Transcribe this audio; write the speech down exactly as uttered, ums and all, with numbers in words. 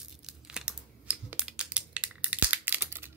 (no speech)